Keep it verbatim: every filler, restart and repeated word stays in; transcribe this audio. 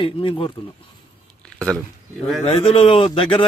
మేము కోరుతున్నాం. అసలు రైతులు దగ్గర.